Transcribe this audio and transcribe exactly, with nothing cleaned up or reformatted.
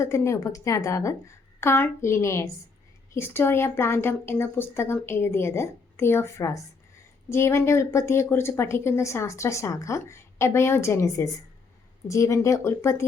ത്തിന്റെ ഉപജ്ഞാതാവ് Carl Linnaeus. Historia പ്ലാന്റം എന്ന പുസ്തകം എഴുതിയത് തിയോഫ്രാസ്റ്റസ്. ജീവന്റെ ഉൽപ്പത്തിയെക്കുറിച്ച് പഠിക്കുന്ന ശാസ്ത്രശാഖ എബയോജെനിസിസ്. ജീവന്റെ ഉൽപ്പത്തി.